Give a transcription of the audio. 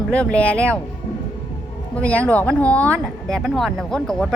เริ่มแลแล้ว บ่เป็นหยังดอกมันฮ้อน แดดมันฮ้อนแล้วคนก็อด